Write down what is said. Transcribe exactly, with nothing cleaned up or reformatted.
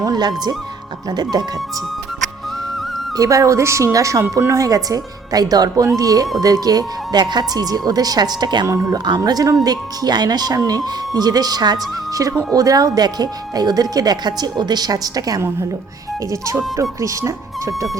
লাগছে আপনাদের দেখাচ্ছি। এবার ওদের শৃঙ্গার সম্পূর্ণ হয়ে গেছে, তাই দর্পণ দিয়ে ওদেরকে দেখাচ্ছি যে ওদের সাজটা কেমন হলো। আমরা যেরকম দেখি আয়নার সামনে নিজেদের সাজ, সেরকম ওরাও দেখে, তাই ওদেরকে দেখাচ্ছি ওদের সাজটা কেমন হলো। এই যে ছোট্ট কৃষ্ণা, ছোট্ট।